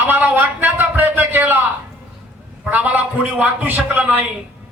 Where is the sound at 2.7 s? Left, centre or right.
Right.